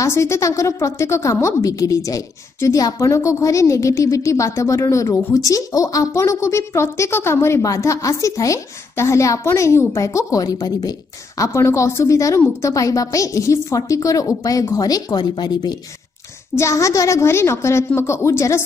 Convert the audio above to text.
ସହିତ ତାଙ୍କର ପ୍ରତ୍ୟେକ କାମ ବିଗିଡ଼ିଯାଏ। ଯଦି ଆପଣଙ୍କ ଘରେ ନେଗେଟିଭିଟି ବାତାବରଣ ରହୁଛି ଓ ଆପଣଙ୍କୁ ବି ପ୍ରତ୍ୟେକ କାମରେ ବାଧା ଆସିଥାଏ, ତାହେଲେ ଆପଣ ଏହି ଉପାୟକୁ କରିପାରିବେ। ଆପଣଙ୍କ ଅସୁବିଧାରୁ ମୁକ୍ତ ପାଇବା ପାଇଁ ଏହି ଫଟିକର ଉପାୟ ଘରେ କରିପାରିବେ, ଯାହାଦ୍ୱାରା ଘରେ ନକାରାତ୍ମକ ଉର୍ଜାର।